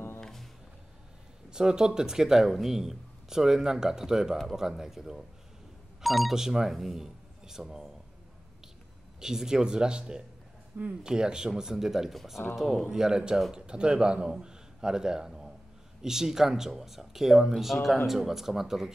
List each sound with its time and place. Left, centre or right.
0.2 s music: centre
1.5 s speech: centre
9.2 s speech: centre
10.8 s speech: right
11.1 s a man's voice: centre